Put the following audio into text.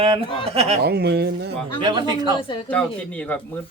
20,000 นะ เดี๋ยววันที่เข้า เจ้าที่นี่ครับหมื่น